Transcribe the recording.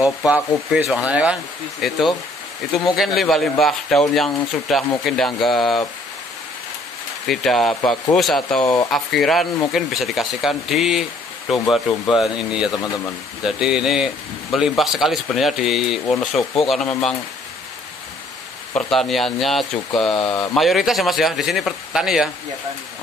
Lobak, kubis, maksudnya kan itu mungkin limbah-limbah daun yang sudah mungkin dianggap tidak bagus atau afkiran mungkin bisa dikasihkan di domba-domba ini ya teman-teman. Jadi ini melimpah sekali sebenarnya di Wonosobo karena memang pertaniannya juga mayoritas ya Mas ya, di sini petani ya. Iya, tani.